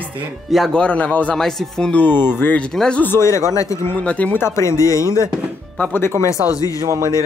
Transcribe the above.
E agora nós vamos usar mais esse fundo verde, que nós usou ele agora, nós tem muito a aprender ainda pra poder começar os vídeos de uma maneira.